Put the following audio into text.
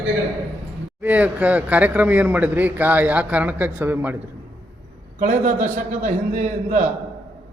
ಸಭೆ ಕಾರ್ಯಕ್ರಮ ಏನು ಮಾಡಿದ್ರಿ? ಯಾವ ಕಾರಣಕ್ಕಾಗಿ ಸಭೆ ಮಾಡಿದ್ರಿ? ಕಳೆದ ದಶಕದ ಹಿಂದೆಯಿಂದ.